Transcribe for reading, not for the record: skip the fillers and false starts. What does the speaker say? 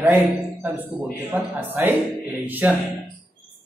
तब इसको बोलते हैं अपन असाइलेशन।